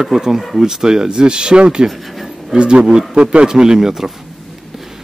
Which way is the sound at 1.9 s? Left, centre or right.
Centre.